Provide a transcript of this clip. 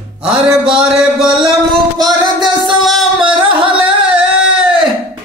अरे बारे बलम परदेसवा मरहले।